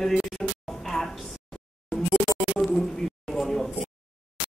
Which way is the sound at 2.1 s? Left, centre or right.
Centre.